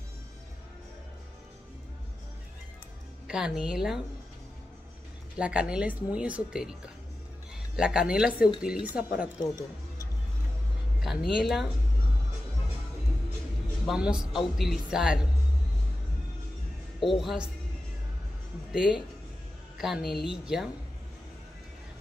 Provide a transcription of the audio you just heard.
Canela. La canela es muy esotérica. La canela se utiliza para todo. Canela. Vamos a utilizar hojas de canelilla.